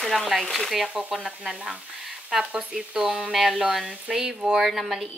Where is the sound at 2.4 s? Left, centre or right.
Right.